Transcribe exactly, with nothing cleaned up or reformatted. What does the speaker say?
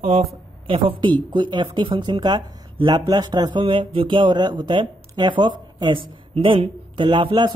Of f of t, कोई F T function का Laplace transform है जो क्या हो रहा होता है f of s, then the Laplace.